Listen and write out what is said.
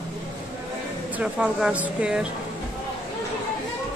Trafalgar Square.